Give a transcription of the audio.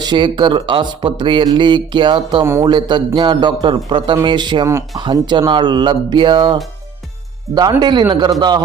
ಶೇಖರ್ ಆಸ್ಪತ್ರೆಯಲ್ಲಿ ಖ್ಯಾತ ಮೂಳೆ ತಜ್ಞ ಡಾಕ್ಟರ್ ಪ್ರಥಮೇಶ್ ಎಂ ಹಂಚನಾಳ್ ಲಭ್ಯ. ದಾಂಡೇಲಿ ನಗರದ.